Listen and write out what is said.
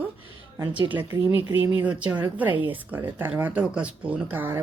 మంచి ఇట్లా క్రీమీ క్రీమీగా వచ్చే వరకు ఫ్రై చేసుకోవాలి. తర్వాత ఒక స్పూను కారం.